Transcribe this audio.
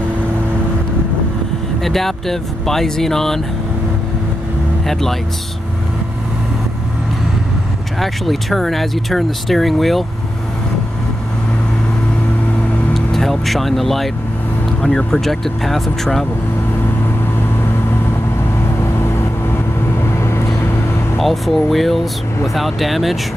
Adaptive bi-xenon headlights, which actually turn as you turn the steering wheel to help shine the light on your projected path of travel. All four wheels without damage.